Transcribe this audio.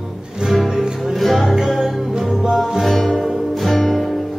ไม่เคยรักกันเบาๆ